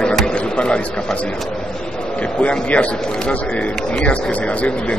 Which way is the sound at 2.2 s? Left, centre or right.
Left.